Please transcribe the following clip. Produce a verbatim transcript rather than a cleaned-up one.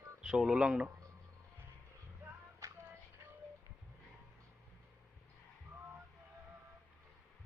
Solo lang, no?